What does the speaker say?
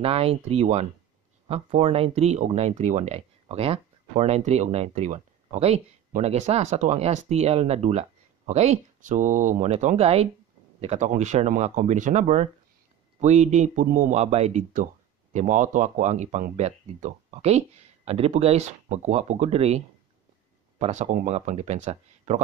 931. Ha? 493 og 931 di ay. Okay ha? 493 og 931. Okay? Muna guys ha, sa to ang STL na dula. Okay? So, mo na ito ang guide. Di ka to akong gi-share ng mga combination number. Pwede pud mo moabay didto. Kay mo auto ako ang ipang bet didto. Okay? Andiri po guys, magkuha po ko diri para sa akong mga pangdepensa. Pero